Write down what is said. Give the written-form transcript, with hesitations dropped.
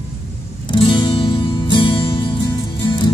(no speech)